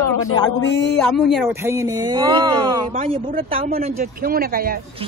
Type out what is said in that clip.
아이고, 암모니아라고 다행이네. 많이 물었다 하면은 저 병원에 가야.